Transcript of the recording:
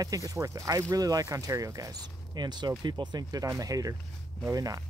I think it's worth it. I really like Ontario, guys. And so people think that I'm a hater. I'm really not.